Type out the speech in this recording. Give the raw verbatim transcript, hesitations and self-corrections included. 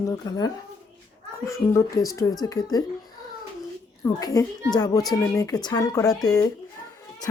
সুন্দর কালার, খুব সুন্দর টেস্ট হয়েছে খেতে। ওকে, যাবো ছেলে মেয়েকে স্নান করাতে।